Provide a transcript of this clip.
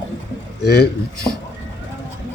E3.